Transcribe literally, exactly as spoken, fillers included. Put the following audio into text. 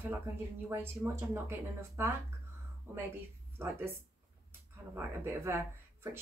Feel like I'm giving you way too much, I'm not getting enough back, or maybe like there's kind of like a bit of a friction.